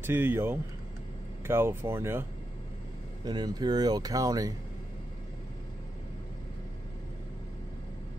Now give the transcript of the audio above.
Capetillo, California, in Imperial County.